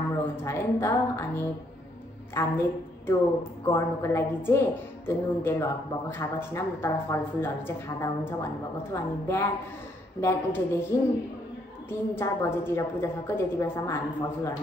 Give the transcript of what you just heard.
राम्रो हुन्छ अरे नि त। अनि हामीले त्यो गर्नुको लागि चाहिँ त्यो नुन तेल भएको खाएको थिएनौँ, तर फलफुलहरू चाहिँ खाँदा हुन्छ भन्नुभएको थियो। अनि बिहान बिहान उठेदेखि 3-4 बजेतिर पूजा सक्यो, त्यति बेलासम्म हामी फलफुलहरू।